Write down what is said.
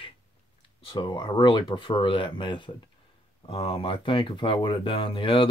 So I really prefer that method. I think if I would have done the